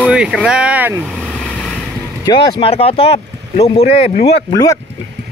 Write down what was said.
Wih, keren. Jos Markotop, lumpure bluwek bluwek.